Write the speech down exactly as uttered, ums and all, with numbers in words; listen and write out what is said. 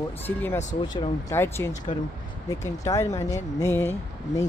इसीलिए मैं सोच रहा हूँ टायर चेंज करूँ, लेकिन टायर मैंने नए नहीं।